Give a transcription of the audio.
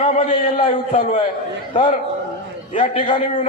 मध्ये हे लाईव्ह चालू आहे. तर या ठिकाणी.